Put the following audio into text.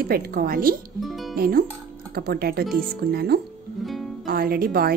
పెట్టుకోవాలి. నేను ఒక పొటాటో తీసుకున్నాను, ఆల్రెడీ బాయిల్.